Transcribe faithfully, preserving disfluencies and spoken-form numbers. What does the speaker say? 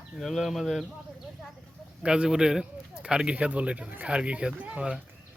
এটা হলো আমাদের গাজীপুরের খার্গি ক্ষেত বলে এটা, খার্গি ক্ষেত। আমরা।